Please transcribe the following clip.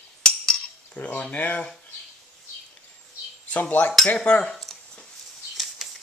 Put it on there. Some black pepper.